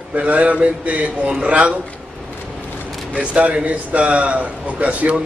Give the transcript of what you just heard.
Verdaderamente honrado de estar en esta ocasión.